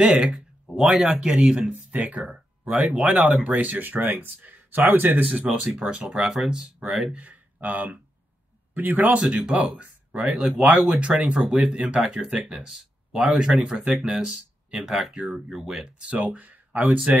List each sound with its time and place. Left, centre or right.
0.0 s speech: centre
1.1 s speech: right
5.5 s speech: right
7.2 s speech: right
9.2 s speech: right
12.5 s speech: centre
14.8 s speech: centre
15.8 s speech: right
16.2 s speech: right